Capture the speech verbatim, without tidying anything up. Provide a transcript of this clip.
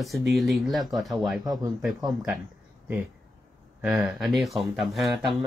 สดีลิงแล้วก็ถวายพระเพลิงไปพร้อมกันนี่ อ่าอันนี้ของตำหาตั้ง